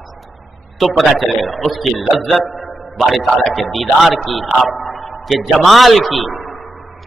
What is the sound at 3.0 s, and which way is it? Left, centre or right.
A man's voice, centre.